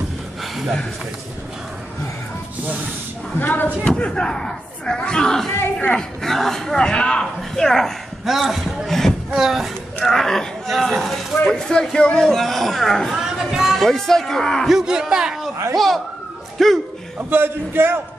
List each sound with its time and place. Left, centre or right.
3.3 s speech: left
3.9 s speech: centre
8.3 s speech: centre
10.0 s speech: centre
13.1 s speech: centre
13.7 s speech: centre
14.7 s a man's voice: centre
15.7 s speech: centre
17.3 s a man's voice: right